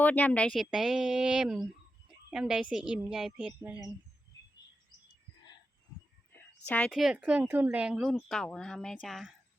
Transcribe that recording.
ดย่ำใดสิเต็ม ย่ำใดสิอิ่มยายเพชรมาซั่น ใช้เครื่องทุ่นแรงรุ่นเก่านะคะแม่จ้า